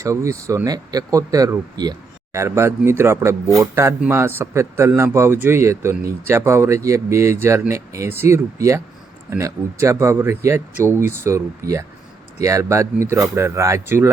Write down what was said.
2671 રૂપિયા. ત્યારબાદ મિત્રો, આપણે બોટાદમાં સફેદ તલના ભાવ જોઈએ તો નીચા ભાવ રહ્યા 2080 રૂપિયા અને ઊંચા ભાવ રહ્યા 2400 રૂપિયા. ત્યારબાદ મિત્રો, આપણે રાજુલા.